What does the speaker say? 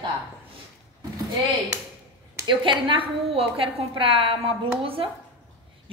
Tá. Ei, eu quero ir na rua, eu quero comprar uma blusa.